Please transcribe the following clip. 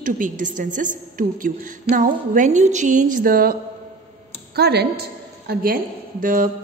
To peak distance is 2q. Now when you change the current, again the